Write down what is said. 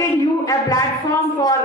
You a platform for.